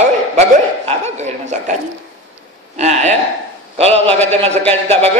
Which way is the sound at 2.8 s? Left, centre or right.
Right.